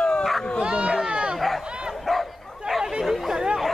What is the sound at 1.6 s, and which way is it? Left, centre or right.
Bow-wow, right.